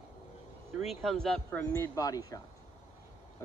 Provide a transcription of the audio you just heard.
Three comes up for a mid-body shot.